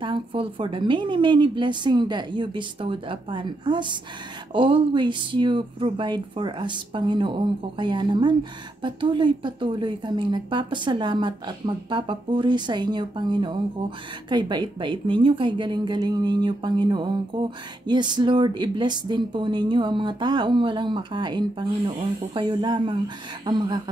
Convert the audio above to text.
Thankful for the many, many blessings that you bestowed upon us. Always you provide for us, Panginoon ko. Kaya naman, patuloy-patuloy kaming nagpapasalamat at magpapapuri sa inyo, Panginoon ko. Kay bait-bait ninyo, kay galing-galing ninyo, Panginoon ko. Yes, Lord, i-bless din po ninyo ang mga taong walang makain, Panginoon ko. Kayo lamang ang makakatulong.